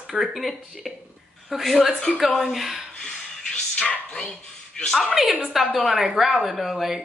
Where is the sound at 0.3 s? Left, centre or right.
Centre.